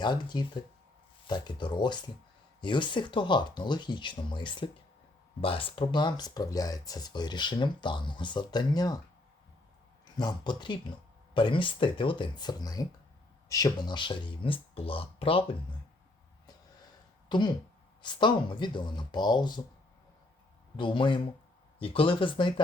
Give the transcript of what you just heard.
Як діти, так і дорослі, і усі, хто гарно логічно мислить, без проблем справляється з вирішенням даного завдання. Нам потрібно перемістити один сірник, щоб наша рівність була правильною. Тому ставимо відео на паузу, думаємо, і коли ви знайдете